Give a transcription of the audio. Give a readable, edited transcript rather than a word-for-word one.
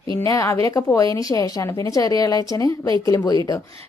പിന്നെ അവരൊക്കെ പോയതിന് ശേഷമാണ് പിന്നെ ചെറിയ ഇളയച്ചന് ബൈക്കിലും പോയി കേട്ടോ.